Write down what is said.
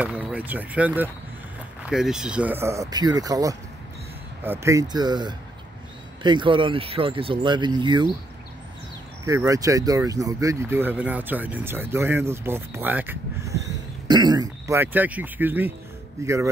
Have a right side fender. Okay, this is a pewter color. Paint code on this truck is 11U. Okay, right side door is no good. You do have an outside and inside door handles, both black. Black texture, excuse me. You got a right